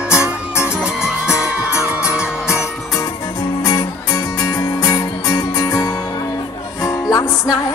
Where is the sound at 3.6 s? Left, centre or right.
Left.